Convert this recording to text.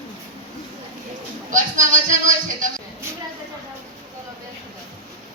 પર્સમાં વજન હોય છે તમે. ચલો, બેસી જાઓ.